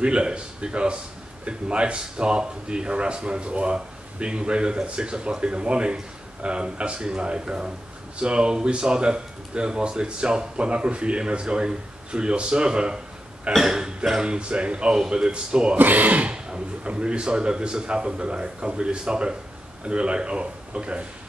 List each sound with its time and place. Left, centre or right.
0.0 s a man's voice: right
14.2 s a man's voice: right
15.8 s speech: right
16.3 s a man's voice: right